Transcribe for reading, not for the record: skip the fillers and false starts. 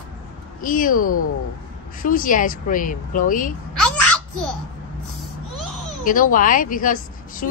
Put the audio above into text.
Ew, sushi ice cream, Chloe. I like it. You know why? Because